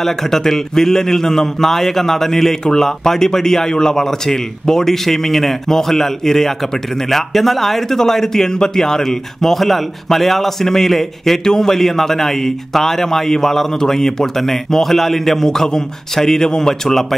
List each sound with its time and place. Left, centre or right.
0.0 s a man's voice: centre